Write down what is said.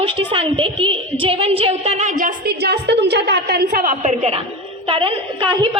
गोष्टी सांगते की जेवण जेवताना जास्तीत जास्त तुमच्या दातांचा वापर करा, कारण काही.